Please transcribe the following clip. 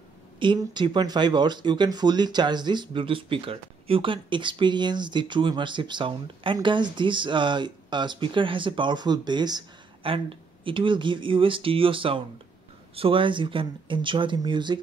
In 3.5 hours, you can fully charge this Bluetooth speaker. You can experience the true immersive sound. And guys, this speaker has a powerful bass and it will give you a stereo sound. So guys, you can enjoy the music.